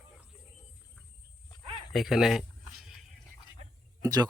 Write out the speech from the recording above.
এখানে।